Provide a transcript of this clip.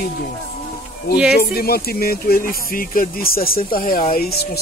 O jogo de mantimento ele fica de R$ 60 com